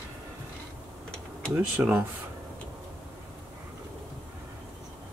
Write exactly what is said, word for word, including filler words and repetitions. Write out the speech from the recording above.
Loosen off.